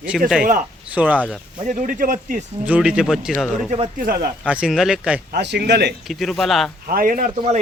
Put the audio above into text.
चिमटा आहे. 16. 16,000. म्हणजे जोडीचे 32. जोडीचे 25,000. जोडीचे 32,000. हा सिंगल एक काय? हा सिंगल आहे. किती रुपयाला हा? हा येणार तुम्हाला.